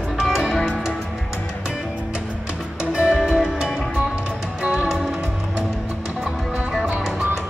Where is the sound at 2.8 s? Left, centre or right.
Right.